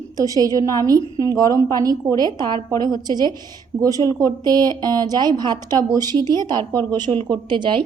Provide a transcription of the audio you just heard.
তো সেই জন্য আমি গরম পানি করে তারপরে হচ্ছে যে গোসল করতে যাই, ভাতটা বসিয়ে দিয়ে তারপর গোসল করতে যাই।